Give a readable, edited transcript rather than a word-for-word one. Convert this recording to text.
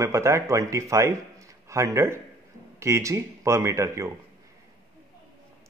हमें पता है 2500 kg पर मीटर क्यूब।